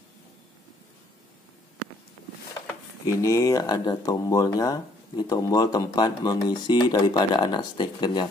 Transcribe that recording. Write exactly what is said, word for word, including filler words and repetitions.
Ini ada tombolnya. Ini tombol tempat mengisi daripada anak stekernya.